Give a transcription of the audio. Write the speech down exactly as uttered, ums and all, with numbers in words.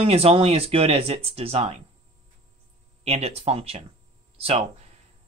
Is only as good as its design and its function. So.